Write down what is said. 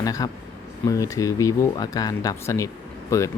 นะครับ มือถือ vivo อาการดับสนิทเปิด